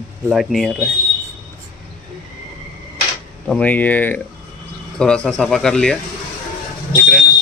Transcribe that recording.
Light नहीं आ रहा है। तो मैं ये थोड़ा सा सफा कर लिया, देख रहे हैं ना।